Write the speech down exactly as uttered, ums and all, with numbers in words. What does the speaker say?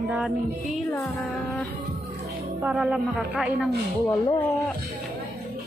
Daming pila para lang makakain ng bulalo.